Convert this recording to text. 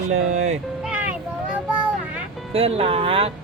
เลย ได้บอบอรัก เพื่อนรัก